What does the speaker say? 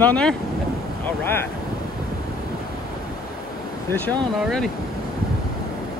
On there? All right. Fish on already.